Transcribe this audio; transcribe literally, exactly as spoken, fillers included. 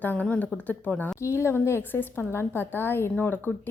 தாங்கன்னு வந்து கொடுத்துட்டு போனான். கீழே வந்து எக்ஸசைஸ் பண்ணலான்னு பார்த்தா என்னோட குட்டி.